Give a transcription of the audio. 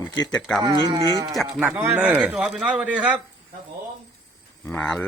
กิจกรรมยินดีจัดหนักเน่อ พี่น้อยสวัสดีครับ ครับผม มา